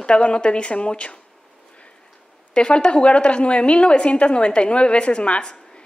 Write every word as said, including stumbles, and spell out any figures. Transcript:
No te dice mucho. Te falta jugar otras nueve mil novecientas noventa y nueve veces más.